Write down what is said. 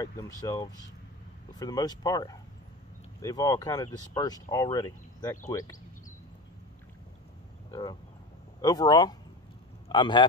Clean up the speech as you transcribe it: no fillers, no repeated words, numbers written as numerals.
Themselves, but for the most part, they've all kind of dispersed already that quick. Overall, I'm happy.